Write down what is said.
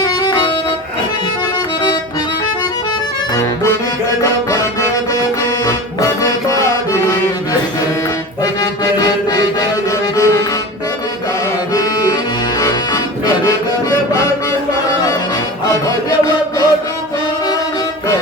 ಮುನಿಗಳ ಮನದಲ್ಲಿ ಮನೆ ಮಾಡಿ ಭಕ್ತರ ಹೃದಯದಿ ನಲಿದಾಡಿ, ಕರೆದರೆ ಬರುವ ಅಭಯವ ಕೊಡುವ.